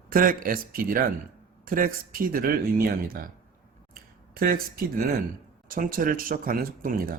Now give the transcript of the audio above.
Track SPD란 track speed를 의미합니다. Track speed는 천체를 추적하는 속도입니다.